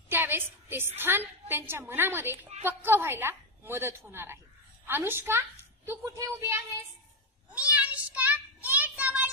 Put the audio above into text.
त्यावेळेस ते स्थान त्यांच्या मनामध्ये पक्क व्हायला मदत होणार आहे. अनुष्का, तू कुठे उभी आहेस? मी अनुष्का गेट जवळ.